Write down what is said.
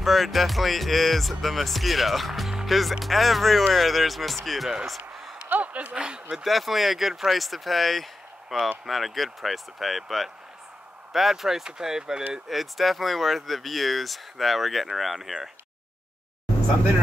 Bird definitely is the mosquito, because everywhere there's mosquitoes. Oh, there's one. But definitely a good price to pay. Well, not a good price to pay, but bad price to pay, but it's definitely worth the views that we're getting around here. Something.